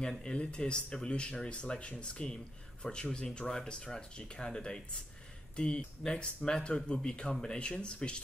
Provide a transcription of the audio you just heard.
An elitist evolutionary selection scheme for choosing derived strategy candidates. The next method would be combinations, which